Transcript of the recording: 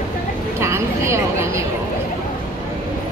揀啲嘢好緊要。